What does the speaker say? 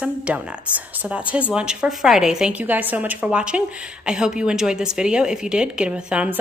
Some donuts. So that's his lunch for Friday. Thank you guys so much for watching. I hope you enjoyed this video. If you did, give it a thumbs